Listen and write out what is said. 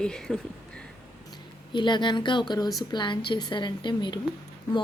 ఇలా కనుక ఒకరోజు ప్లాన్ చేశారంటే మీరు.